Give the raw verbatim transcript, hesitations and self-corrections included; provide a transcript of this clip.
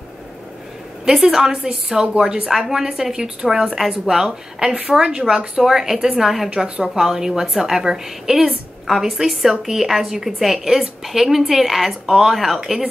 This is honestly so gorgeous. I've worn this in a few tutorials as well, and for a drugstore, it does not have drugstore quality whatsoever. It is obviously silky, as you could say. It is pigmented as all hell. It is